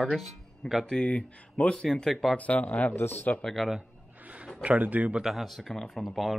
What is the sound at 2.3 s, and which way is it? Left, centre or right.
Speech, left.